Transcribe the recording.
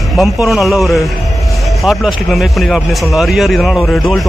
பம்பரும் நல்ல ஒரு ஹார்ட் பிளாஸ்டிக்கில் மேக் பண்ணிருக்காங்க அப்படின்னு சொல்லலாம். ரியர் இதனால் ஒரு டோல்.